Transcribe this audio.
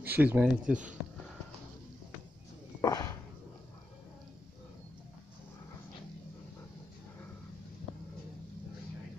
Excuse me, just.